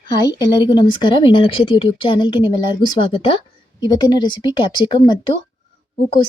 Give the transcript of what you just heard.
Hi, ಎಲ್ಲರಿಗೂ ನಮಸ್ಕಾರ. Veena Lakshith YouTube ಚಾನಲ್ಗೆ ನಿಮ್ಮೆಲ್ಲರಿಗೂ ಸ್ವಾಗತ. ಇವತ್ತಿನ ರೆಸಿಪಿ ಕ್ಯಾಪ್ಸಿಕಮ್ ಮತ್ತು ಹೂಕೋಸು.